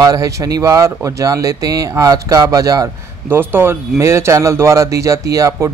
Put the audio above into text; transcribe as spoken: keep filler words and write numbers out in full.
है शनिवार और जान लेते हैं आज का बाजार। दोस्तों, मेरे चैनल द्वारा दी जाती है आपको।